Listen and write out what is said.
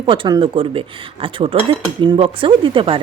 পছন্দ করবে। আর ছোটদের টিফিন বক্সেও দিতে পারে।